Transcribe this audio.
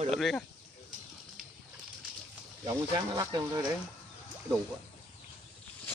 Được đi. Rộng sáng nó lắc thôi để cái đủ quá.